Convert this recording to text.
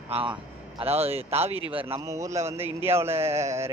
அதாவது தாவி ரிவர் நம்ம ஊரில் வந்து இந்தியாவில்.